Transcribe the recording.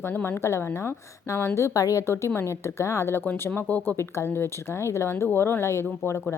வந்து மண் கலவைனா நான் வந்து பழைய தொட்டி மண் எடுத்திருக்கேன். அதில் கொஞ்சமாக கோகோபீட் கலந்து வச்சுருக்கேன். இதில் வந்து உரம்லாம் எதுவும் போடக்கூடாது.